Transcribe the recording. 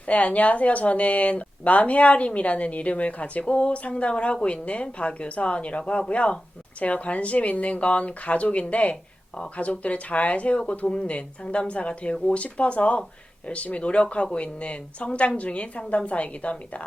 네, 안녕하세요. 저는 맘헤아림이라는 이름을 가지고 상담을 하고 있는 박유선이라고 하고요. 제가 관심 있는 건 가족인데, 가족들을 잘 세우고 돕는 상담사가 되고 싶어서 열심히 노력하고 있는 성장 중인 상담사이기도 합니다.